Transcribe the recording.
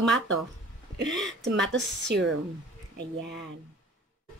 Tomato serum. Ayan.